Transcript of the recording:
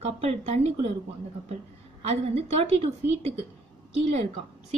கப்பல் தண்ணிக்குள்ளே இருக்கும். அந்த கப்பல் அது வந்து 32 ஃபீட்டுக்கு கீழே இருக்கான்.